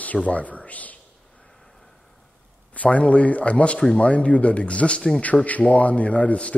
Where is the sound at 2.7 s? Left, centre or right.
Left.